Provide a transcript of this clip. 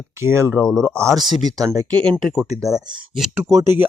KL Rahul ಅವರು RCB ತಂಡಕ್ಕೆ entry ಕೊಟ್ಟಿದ್ದಾರೆ. ಎಷ್ಟು ಕೋಟಿಗೆ?